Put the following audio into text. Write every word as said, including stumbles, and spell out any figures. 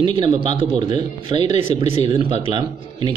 இன்றைக்கி நம்ம பார்க்க போகிறது ஃப்ரைட் ரைஸ் எப்படி செய்கிறதுன்னு பார்க்கலாம். இன்றைக்கி.